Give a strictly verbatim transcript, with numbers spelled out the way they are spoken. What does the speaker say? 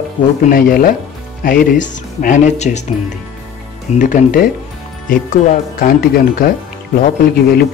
Open అయ్యేలా iris manage చేస్తుంది. ఎందుకంటే ఎక్కువ కాంతి కనుక లోపలికి వెళ్ళి.